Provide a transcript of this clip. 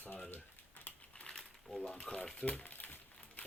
Hasarı olan kartı.